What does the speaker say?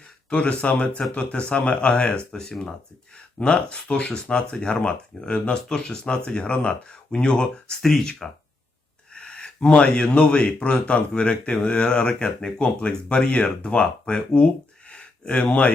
То же саме, це те саме АГС-117 на 116 гармат, на 116 гранат. У нього стрічка. Має новий протитанковий реактивний ракетний комплекс «Бар'єр 2 ПУ». Має